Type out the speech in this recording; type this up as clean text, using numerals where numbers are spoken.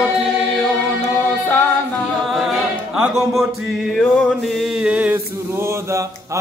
Tiyono sana, agombo tiyo ni Yesu Ruodha.